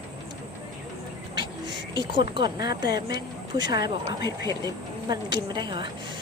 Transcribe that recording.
อีกคนก่อนหน้าแต่แม่งผู้ชายบอกเอาเผ็ดๆเลยมันกินไม่ได้ไงวะ